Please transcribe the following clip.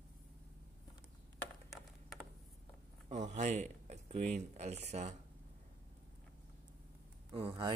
Oh, hi, Queen Elsa. Oh, hi.